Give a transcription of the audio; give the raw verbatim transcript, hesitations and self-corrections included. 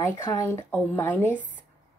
My kind, O minus.